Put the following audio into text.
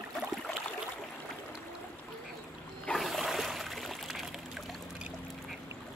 (no speech)